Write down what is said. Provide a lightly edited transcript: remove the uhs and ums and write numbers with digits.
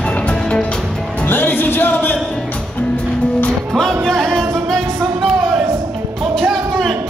Ladies and gentlemen, clap your hands and make some noise for Catherine.